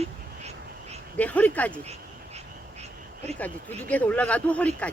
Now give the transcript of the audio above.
내 허리까지. 허리까지. 두둑에서 올라가도 허리까지.